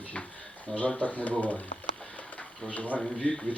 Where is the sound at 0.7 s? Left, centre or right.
Left.